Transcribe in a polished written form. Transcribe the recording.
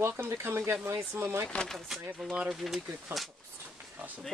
Welcome to come and get some of my compost. I have a lot of really good compost. Awesome.